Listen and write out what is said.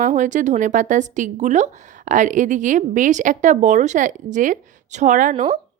হয়েছে ধনেপাতার স্টিকগুলো। আর এদিকে বেশ একটা বড় সাইজের ছড়ানো।